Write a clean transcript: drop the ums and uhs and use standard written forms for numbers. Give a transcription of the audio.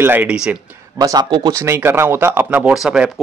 ID से। बस आपको कुछ नहीं करना होता, अपना व्हाट्सएप ऐप को।